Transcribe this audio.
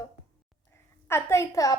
आता इथं.